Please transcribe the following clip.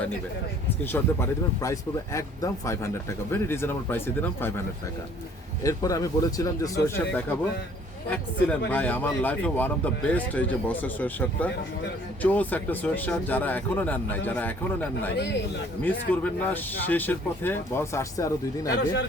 নেবেন, স্ক্রিনশট দিয়ে পাঠিয়ে দেবেন। প্রাইস পড়বে একদম 500 টাকা, ভেরি রিজনেবল প্রাইসে দিলাম 500 টাকা। এরপর আমি বলেছিলাম যে সোয়েট শার্ট দেখাবো। এক্সিলেন্ট ভাই, আমার লাইফে one of the best এই যে বসের সোয়েট শার্টটা, জোস একটা সোয়েট শার্ট। যারা এখনো নেন নাই, যারা এখনো নেন নাই, মিস করবেন না। শেষের পথে বস আসছে আরো 2 দিন আগে।